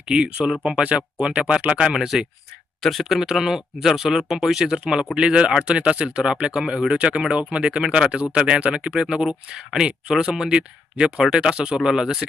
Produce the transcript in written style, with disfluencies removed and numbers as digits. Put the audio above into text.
की सोलर पंपाच्या कोणत्या पार्टला काय म्हणायचं आहे. तर शेतकरी मित्रांनो, जर सोलर पंपाविषयी जर तुम्हाला कुठलीही जर अडचण येत असेल तर आपल्या व्हिडिओच्या कमेंट बॉक्समध्ये कमेंट करा, त्याचं उत्तर देण्याचा नक्की प्रयत्न करू. आणि सोलर संबंधित जे फॉल्ट येत असतात सोलरला, जसे